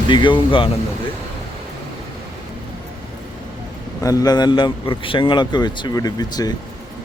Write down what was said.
അധികവും കാണുന്നത്. നല്ല നല്ല വൃക്ഷങ്ങളൊക്കെ വെച്ച് പിടിപ്പിച്ച്.